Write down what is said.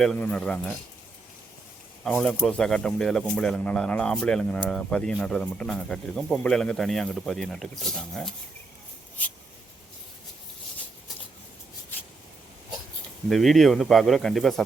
ஆளுங்களும் நடுறாங்க. அவங்களாம் க்ளோஸாக காட்ட முடியாதுல்ல பொம்பளை ஆளுங்கனால. அதனால் ஆம்பளை ஆளுங்க பதியம் நடுறதை மட்டும் நாங்கள் காட்டியிருக்கோம். பொம்பளை ஆளுங்க தனியாக அங்கிட்டு பதியம் நட்டுக்கிட்டு இருக்காங்க. இந்த வீடியோ வந்து பார்க்குறோம், கண்டிப்பாக.